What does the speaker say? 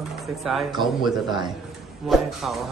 ศึกษา เขามวยสไตล์ มวยเข่า